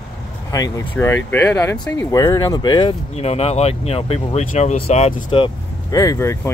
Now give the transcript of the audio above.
Paint looks great. Bed, I didn't see any wear down the bed. You know, not like, you know, people reaching over the sides and stuff. Very, very clean.